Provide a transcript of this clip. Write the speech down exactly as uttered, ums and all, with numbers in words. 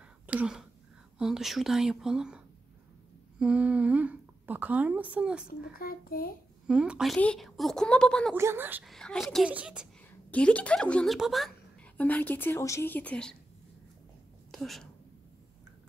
Durun. Onu da şuradan yapalım. Hmm, bakar mısınız? Bu kadar. Hı, Ali dokunma babana, uyanır. Ali geri git. Geri git Ali, uyanır baban. Ömer getir o şeyi getir. Dur.